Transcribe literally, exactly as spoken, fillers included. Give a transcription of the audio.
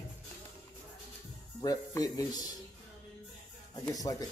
Rep Fitness, I guess like an